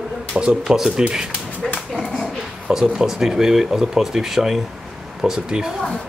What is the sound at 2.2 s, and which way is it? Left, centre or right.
Speech, centre.